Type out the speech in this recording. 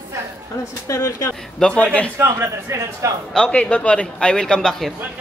Hello, sister, welcome. Don't forget. Discount, brother. Discount. Okay, don't worry. I will come back here.